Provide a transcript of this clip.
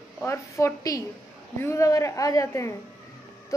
और 40 व्यूज़ अगर आ जाते हैं।